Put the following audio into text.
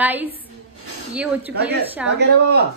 Guys ये हो चुकी है शाम। क्या कह रहे हो बाबा?